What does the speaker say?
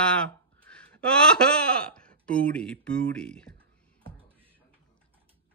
Booty, booty.